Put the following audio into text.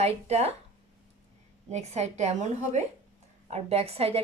নেক সাইডটা এমন হবে, আর ব্যাক সাইডে।